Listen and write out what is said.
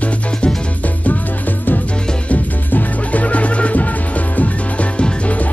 (no speech)